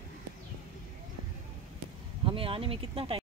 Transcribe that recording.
हमें आने में कितना टाइम।